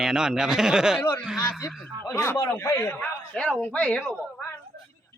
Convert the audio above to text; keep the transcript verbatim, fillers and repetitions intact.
น่นอนครับ เห็นบ่ลงไฟ เห็นเราไฟเห็นหรอบ่